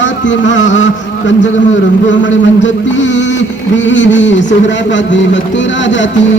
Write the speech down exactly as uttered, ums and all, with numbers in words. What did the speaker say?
Fathima, കഞ്ചകമേറും Poomani മഞ്ചത്തി Beevi Suhra Fathimath രാജാത്തി.